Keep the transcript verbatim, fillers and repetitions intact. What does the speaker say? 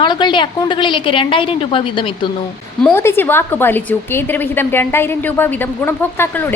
ആളുകളുടെ അക്കൗണ്ടുകളിലേക്ക് രണ്ടായിരം രൂപ വീതം എത്തുന്നു. മോദിജി വാക്ക് പാലിച്ചു. കേന്ദ്രവിഹിതം രണ്ടായിരം രൂപ വീതം ഗുണഭോക്താക്കളുടെ.